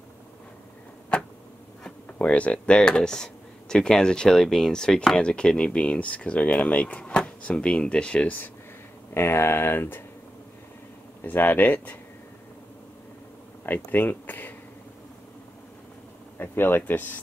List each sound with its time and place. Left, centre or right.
2.1 s speech: left
9.1 s speech: left
11.2 s speech: left
13.7 s speech: left
16.3 s speech: left